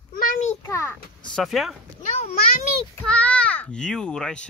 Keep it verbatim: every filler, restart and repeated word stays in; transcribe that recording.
Mommy car. Safia? No, mommy car. You, Raisha.